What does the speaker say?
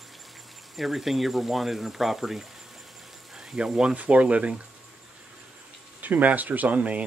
Everything you ever wanted in a property. You got one floor living, two masters on main.